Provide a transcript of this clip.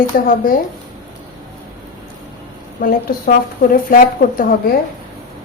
নিতে হবে, মানে একটু সফট করে ফ্ল্যাট করতে হবে।